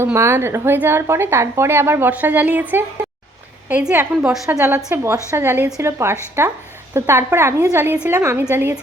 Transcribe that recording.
মার হয়ে যাওয়ার পরে তারপরে আবার বর্ষা জ্বালিয়েছে। এই যে এখন বর্ষা জ্বালাচ্ছে, বর্ষা জ্বালিয়েছিল 5টা, তো তারপরে আমিও জ্বালিয়েছিলাম, আমি জ্বালিয়েছি।